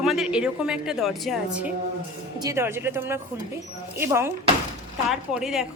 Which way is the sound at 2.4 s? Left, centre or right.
Centre.